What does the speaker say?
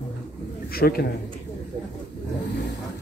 В шоке, наверное.